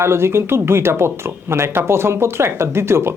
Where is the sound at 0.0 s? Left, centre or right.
Right.